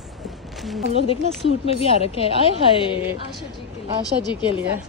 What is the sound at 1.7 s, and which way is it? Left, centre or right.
Speech, left.